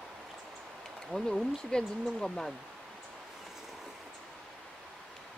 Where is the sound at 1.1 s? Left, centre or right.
Centre.